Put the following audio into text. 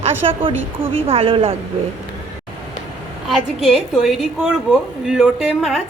আশা করি খুবই ভালো লাগবে। আজকে তৈরি করব লোটে মাছ।